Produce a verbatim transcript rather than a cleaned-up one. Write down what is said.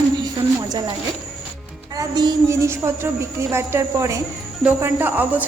ভীষণ মজা লাগে। সারাদিন জিনিসপত্র বিক্রি বাট্টার পরে দোকানটা অগোছালো।